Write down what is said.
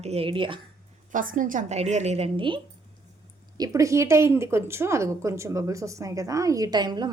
ఈ idea first నుంచి అంత ఐడియా లేదండి. ఇప్పుడు హీట్ అయింది కొంచెం, అది కొంచెం బబుల్స్ వస్తున్నాయి కదా, ఈ టైంలో.